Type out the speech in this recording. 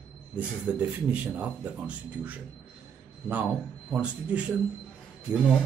This is the definition of the Constitution. Now, Constitution, you know,